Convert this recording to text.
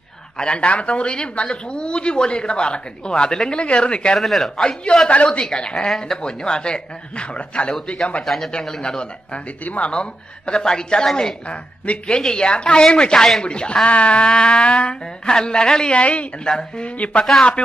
ആ രണ്ടാമത്തെ മുറിയിൽ നല്ല സൂചി പോലെ ഇരിക്കണ പാറക്കല്ല്. ഓ, അതിലെങ്കിലും കേറി നിക്കായിരുന്നില്ലല്ലോ. അയ്യോ, തലകുത്തിക്കാനാ. എന്റെ പൊന്നു മാഷേ, അവിടെ തലകുത്തിക്കാൻ പറ്റാഞ്ഞിട്ട് ഞങ്ങൾ ഇങ്ങോട്ട് വന്നെ. ഇത്തിരി മണം ഒക്കെ സഹിച്ചാ തന്നെ നിൽക്കുകയും ചെയ്യാം, ചായയും കുടിക്കാം. അല്ല കളിയായി. എന്താണ്? ഇപ്പൊ കാപ്പി.